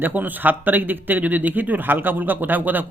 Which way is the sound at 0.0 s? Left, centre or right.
Right.